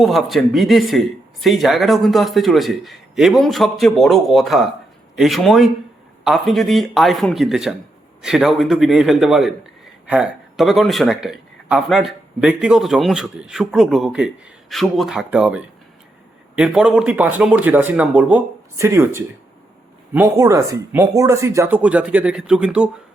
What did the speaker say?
ভাবছেন বিদেশে, সেই জায়গাটাও কিন্তু আসতে চলেছে। এবং সবচেয়ে বড় কথা, এই সময় আপনি যদি আইফোন কিনতে চান সেটাও কিন্তু কিনেই ফেলতে পারেন। হ্যাঁ, তবে কন্ডিশন একটাই, আপনার ব্যক্তিগত জন্মছকে শুক্র গ্রহকে শুভ থাকতে হবে। এর পরবর্তী 5 নম্বর যে রাশির নাম বলবো সেটি হচ্ছে মকর রাশি। মকর রাশির জাতক ও জাতিকাদের ক্ষেত্রেও কিন্তু